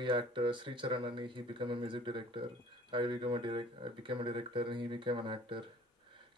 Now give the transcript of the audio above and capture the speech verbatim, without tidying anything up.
Actor Sricharan అని, he became a music director. I become a direct I became a director and he became an actor.